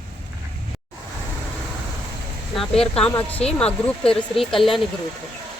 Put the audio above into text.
నా పేరు కామాక్షి, మా గ్రూప్ పేరు శ్రీ కళ్యాణి గ్రూప్.